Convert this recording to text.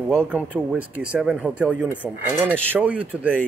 Welcome to Whiskey 7 Hotel Uniform. I'm going to show you today